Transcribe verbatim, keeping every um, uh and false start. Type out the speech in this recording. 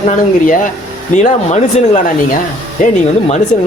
நானுங்கிறிய. நீங்களாம் மனுஷனுங்களாடா நீங்கள்? ஏ, நீங்கள் வந்து மனுஷனுங்களா?